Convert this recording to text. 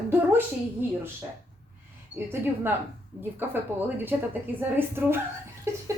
Дорожче і гірше. І тоді вона в кафе повели, дівчата такі зареєстрували.